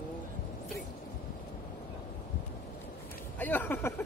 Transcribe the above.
3. Ayun!